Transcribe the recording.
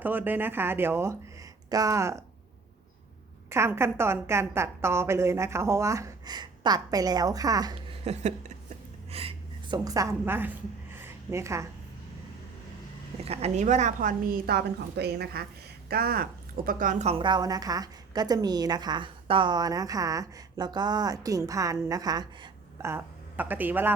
โทษด้วยนะคะ เดี๋ยว ก็ ข้ามขั้นตอนการตัดตอไปเลยนะคะ เพราะว่า ตัดไปแล้วค่ะ สงสารมาก เนี่ยค่ะ เนี่ยค่ะ อันนี้วราพรมีตอเป็นของตัวเองนะคะ ก็อุปกรณ์ของเรานะคะ ก็จะมีนะคะตอนะคะ แล้วก็กิ่งพันธุ์นะคะ ปกติวรา